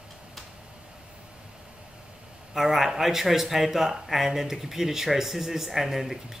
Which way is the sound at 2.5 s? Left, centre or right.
Centre.